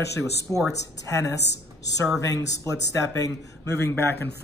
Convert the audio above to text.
Especially with sports, tennis, serving, split stepping, moving back and